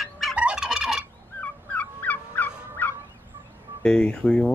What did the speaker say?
Hey, goedemorgen.